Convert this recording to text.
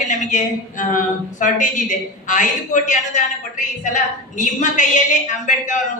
ನಮಗೆ ಶಾರ್ಟೇಜ್ ಇದೆ. ಆ 5 ಕೋಟಿ ಅನುದಾನ ಕೊಟ್ರೆ ಈ ಸಲ ನಿಮ್ಮ ಕೈಯಲ್ಲೇ ಅಂಬೇಡ್ಕರ್.